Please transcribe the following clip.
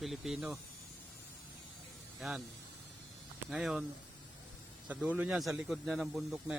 Pilipino. Yan. Ngayon, sa dulo niyan, sa likod niya ng bundok na